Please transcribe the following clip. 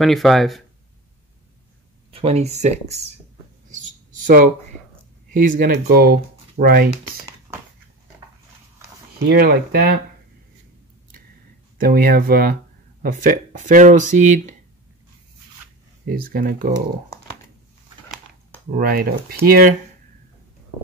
25, 26. So he's gonna go right here like that. Then we have a Ferroseed. He's gonna go right up here.